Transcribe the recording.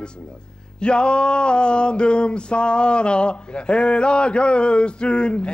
Yandım sana, hela gözün.